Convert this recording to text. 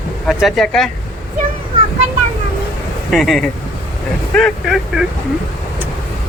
ಹಚ್ಚಾತಿ ಅಕ್ಕ?